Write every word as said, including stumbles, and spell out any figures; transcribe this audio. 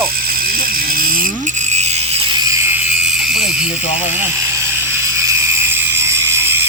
ไม่ได้ขี่ตัวไปนะ